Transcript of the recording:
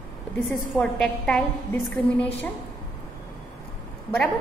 This is for tactile discrimination, બરાબર?